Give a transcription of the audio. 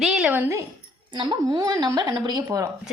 இதில் வந்து நம்ம 3 நம்பர் கண்டுபிடிக்க போகிறோம்.